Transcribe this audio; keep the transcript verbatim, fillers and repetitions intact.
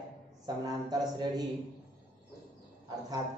समानांतर श्रेणी अर्थात।